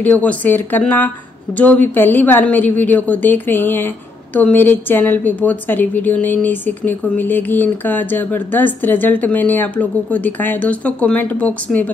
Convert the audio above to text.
Video को share करना। जो भी पहली बार मेरी वीडियो को देख रहे हैं तो मेरे चैनल पे बहुत सारी वीडियो नई नई सीखने को मिलेगी। इनका ज़बरदस्त रिजल्ट मैंने आप लोगों को दिखाया। दोस्तों कमेंट बॉक्स में।